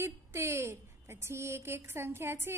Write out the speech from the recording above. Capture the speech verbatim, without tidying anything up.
સિત્તેર. પછી એક એક સંખ્યા છે.